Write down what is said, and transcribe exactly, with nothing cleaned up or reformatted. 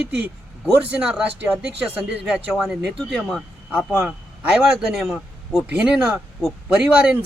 ती गोरसेना राष्ट्रीय अध्यक्ष संदेश भैया चव्हाण नेतृत्व आपण आयवाळ दनेम वो भेनेन वो परिवारेन.